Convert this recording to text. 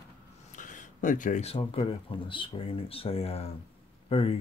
Okay, so I've got it up on the screen. It's a very